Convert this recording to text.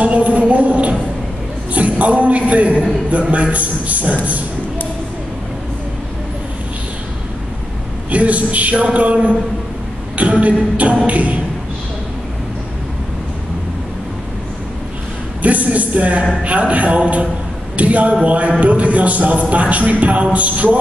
All over the world. It's the only thing that makes sense. Here's Shogun Kunitoki. This is their handheld DIY, build-it-yourself, battery-powered straw